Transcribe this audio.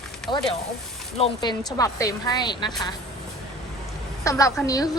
แล้วก็เดี๋ยวลงเป็นฉบับเต็มให้นะคะ สำหรับคันนี้ก็คือ